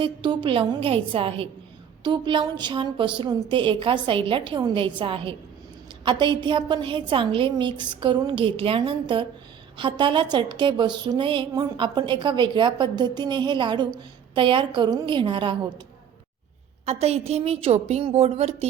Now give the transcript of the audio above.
तूप लावून घ्यायचं आहे. तूप लावून छान पसरून ते एका साईडला ठेवून द्यायचं आहे. आता इथे आपण हे चांगले मिक्स करून घेतल्यानंतर हाताला चटके बसू नये म्हणून आपण एका वेगळ्या पद्धतीने हे लाडू तयार करून घेणार आहोत. आता इथे मी चॉपिंग बोर्डवरती.